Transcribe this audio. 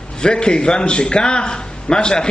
וכיוון שכך, מה שהכי